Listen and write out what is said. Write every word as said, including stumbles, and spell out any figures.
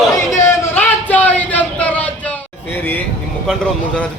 ಇದೇನು ರಾಜ್ಯ, ಇದೆಂತ ರಾಜ್ಯ? ಸೇರಿ ನಿಮ್ಮ ಮುಖಂಡರು ಒಂದು ಮೂರು ಜನ.